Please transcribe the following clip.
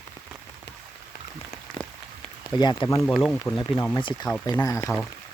ข้อยย้านแต่มันบ่ลงพุ้นแล้วพี่น้อง มันสิเข้าไปนาเขา